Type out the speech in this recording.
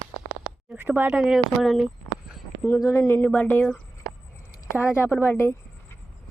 Next పాట నేను చూడండి, ఇంకా చూడండి ఎన్ని పడ్డాయో, చాలా చేపలు పడ్డాయి.